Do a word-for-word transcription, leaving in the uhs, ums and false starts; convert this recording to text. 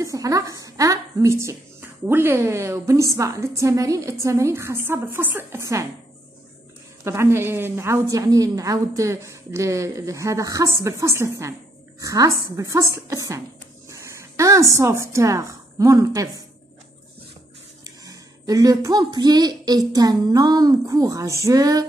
على un métier. وبالنسبة للتمارين، التمارين خاصة بالفصل الثاني. طبعا نعاود يعني نعاود هذا خاص بالفصل الثاني، خاص بالفصل الثاني. Un sauveteur، منقذ. Le pompier est un homme courageux.